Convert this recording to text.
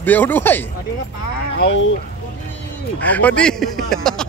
เบลด้วย สวัสดีครับป๋า เอา สวัสดี